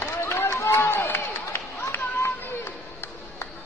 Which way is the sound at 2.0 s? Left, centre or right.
Left.